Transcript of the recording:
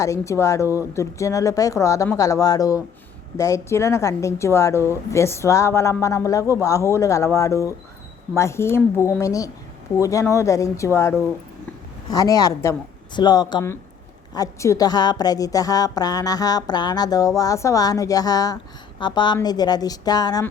హరించువాడు, దుర్జనులపై క్రోధము కలవాడు, దైత్యులను ఖండించువాడు, విశ్వావలంబనములకు బాహువులు గలవాడు, మహీం భూమిని పూజను ధరించువాడు అని అర్థము. శ్లోకం. అచ్యుతః ప్రదితః ప్రాణః ప్రాణదో వాసవానుజః అపాం నిధిరధిష్టానం.